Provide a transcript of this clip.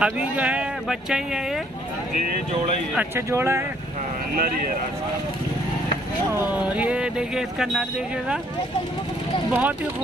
अभी जो है बच्चा ही है ये जोड़ा ही है। अच्छा जोड़ा है। हाँ, नर ही है। और ये देखिए इसका नर देखिएगा, बहुत ही।